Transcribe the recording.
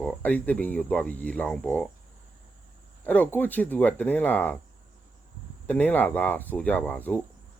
အဲ့ဒီသစ်ပင်ကြီးကိုသွားပြီးရေလောင်းပေါ့။အဲ့တော့ကိုယ့်ချစ်သူကတနင်္လာသားဆိုကြပါစို့။